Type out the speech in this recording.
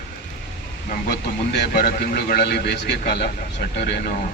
ನಮ್ಗೊತ್ತು, ಮುಂದೆ ಬರೋ ತಿಂಗಳುಗಳಲ್ಲಿ ಬೇಸಿಗೆ ಕಾಲ, ಸ್ವೆಟರ್ ಏನು.